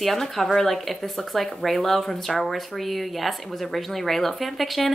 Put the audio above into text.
See on the cover, like if this looks like Reylo from Star Wars for you, yes, it was originally Reylo fanfiction.